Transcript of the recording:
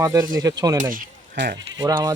আমাদের নিষেধ শোনে নাই। হ্যাঁ। ওরা আমাদের।